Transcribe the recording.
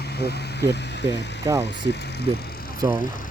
หก เจ็ด แปด เก้า 10 11 12